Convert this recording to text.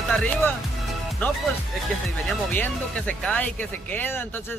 Está arriba. No, pues es que se venía moviendo, que se cae, que se queda, entonces.